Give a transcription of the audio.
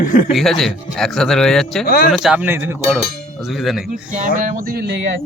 ঠিক আছে, একসাথে রয়ে যাচ্ছে, কোনো চাপ নেই, তুমি করো, অসুবিধা নেই। ক্যামেরার মধ্যে কিছু লেগে আছে।